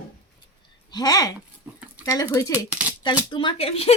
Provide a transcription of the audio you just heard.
হ্যাঁ, তাহলে হয়েছে। তাহলে তোমাকে আমি।